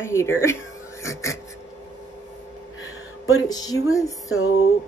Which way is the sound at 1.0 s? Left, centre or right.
Centre.